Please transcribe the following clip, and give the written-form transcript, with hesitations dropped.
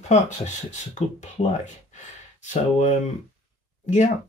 Practice, it's a good play. So, yeah.